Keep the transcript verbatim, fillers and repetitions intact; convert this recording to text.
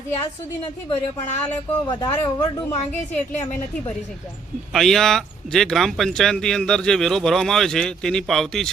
હજી આજ સુધી નથી ભર્યો, પણ આ લોકો વધારે ઓવરડ્યુ માંગે છે એટલે અમે નથી ભરી શક્યા. અહીંયા જે ગ્રામ પંચાયતની અંદર જે વેરો ભરવામાં આવે છે તેની પાવતી છે.